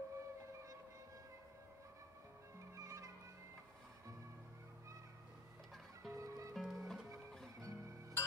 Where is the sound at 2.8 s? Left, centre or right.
Right.